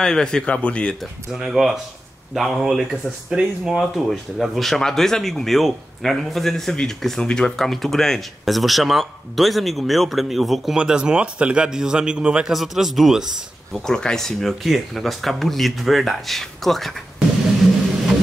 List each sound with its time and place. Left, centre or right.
0.0 s speech: centre
1.3 s a man's voice: centre
13.8 s speech: centre